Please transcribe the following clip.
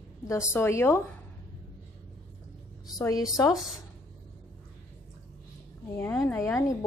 The soy sauce. Ayan, ayan.